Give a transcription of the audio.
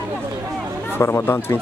Voor Ramadan.